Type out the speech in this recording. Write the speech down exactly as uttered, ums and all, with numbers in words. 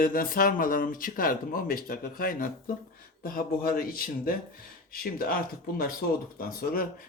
Sarmalarımı çıkardım. on beş dakika kaynattım. Daha buharı içinde. Şimdi artık bunlar soğuduktan sonra